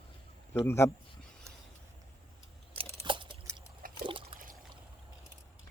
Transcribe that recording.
ลุ้นครับ